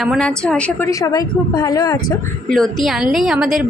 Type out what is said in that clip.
কেমন আছো? আশা করি সবাই খুব ভালো আছো। লতি আনলেই আমাদের।